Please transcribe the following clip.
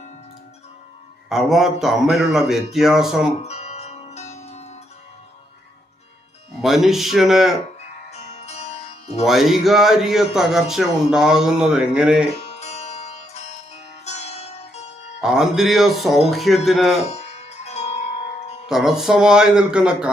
അവ തമ്മിലുള്ള വ്യത്യാസം, മനുഷ്യന് വൈകാരിക തകർച്ച ഉണ്ടാകുന്നത് എങ്ങനെ, ആന്തരിക സൗഖ്യത്തിന് തടസ്സമായി നിൽക്കുന്ന.